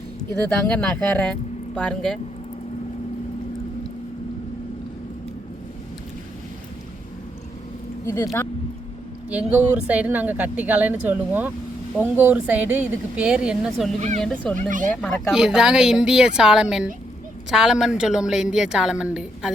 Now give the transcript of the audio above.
இது தாங்க நகரை பாருங்க. இதுதான் எங்கள் ஊர் சைடு நாங்கள் கத்திக்காலைன்னு சொல்லுவோம். உங்கள் ஊர் சைடு இதுக்கு பேர் என்ன சொல்லுவீங்கன்னு சொல்லுங்கள் மறக்காம. இதுதாங்க இந்திய சாலமன், சாலமன் சொல்லுவோம்ல, இந்திய சாலமன். அது.